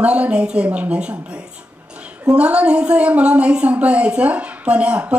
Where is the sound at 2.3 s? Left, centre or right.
Centre.